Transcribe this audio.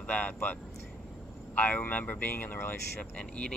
That, but I remember being in the relationship and eating.